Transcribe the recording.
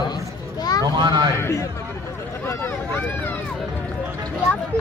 नोमान आए।